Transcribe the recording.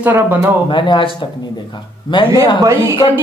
तरह बना हो। मैंने आज तक नहीं देखा। मैंने भाई।